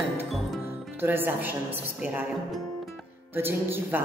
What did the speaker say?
Które zawsze nas wspierają. To dzięki Wam.